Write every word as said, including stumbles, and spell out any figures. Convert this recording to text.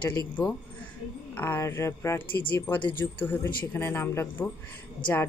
লিখব। আর প্রার্থী যে পদে যুক্ত হবেন সেখানে নাম লিখব। যার।